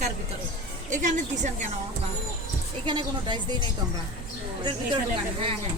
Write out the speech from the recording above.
ভিতরে এখানে দিছেন কেন? এখানে কোনো ডাইস দিই নাই তো আমরা, ওটার ভিতরে ঢোকান। হ্যাঁ হ্যাঁ।